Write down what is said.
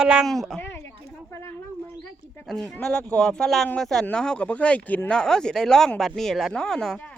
รั่ง จ้าอยากกินของฝรั่งลองเมืองเคยกินแต่ อันมะละกอฝรั่งว่าซั่นเนาะเฮาก็บ่เคยกินเนาะเออสิได้ลองบัดนี้ล่ะเนาะเนาะ จ้า